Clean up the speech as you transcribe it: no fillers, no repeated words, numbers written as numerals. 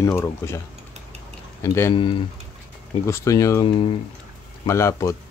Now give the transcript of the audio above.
Dinurog ko siya. And then, kung gusto nyo malapot,